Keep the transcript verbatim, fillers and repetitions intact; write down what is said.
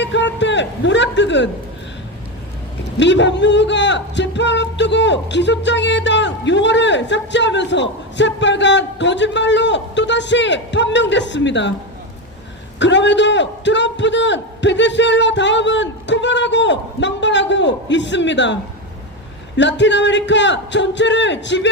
카르텔 모략극은 미 법무부가 재판을 앞두고 기소장에 해당 용어를 삭제하면서 새빨간 거짓말로 또다시 판명됐습니다. 그럼에도 트럼프는 베네수엘라 다음은 쿠바라고 망발하고 있습니다. 라틴 아메리카 전체를 지배.